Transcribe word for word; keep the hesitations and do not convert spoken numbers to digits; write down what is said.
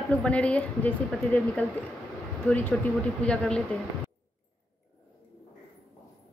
आप लोग बने रहिए, जैसे पतिदेव निकलते थोड़ी छोटी मोटी पूजा कर लेते हैं।